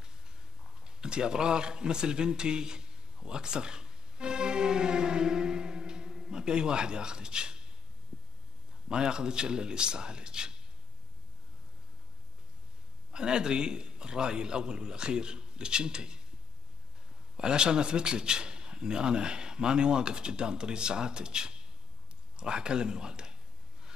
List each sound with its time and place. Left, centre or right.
0.7 s a sound: right
8.8 s a man's voice: right
13.1 s a man's voice: right
17.4 s a man's voice: right